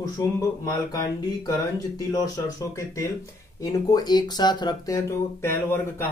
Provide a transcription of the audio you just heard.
कुसुम्भ, मालकांडी, करंज, तिल और सरसों के तेल, इनको एक साथ रखते हैं तो तैल वर्ग